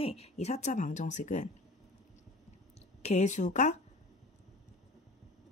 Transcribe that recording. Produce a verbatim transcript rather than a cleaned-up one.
이 사 차 방정식은 계수가